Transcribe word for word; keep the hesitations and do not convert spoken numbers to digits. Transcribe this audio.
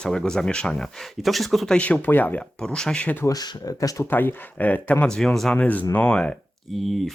Całego zamieszania. I to wszystko tutaj się pojawia. Porusza się też, też tutaj temat związany z Noe i